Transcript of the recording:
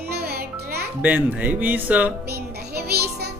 9 18. बेन दहे 20. बेन दहे 20.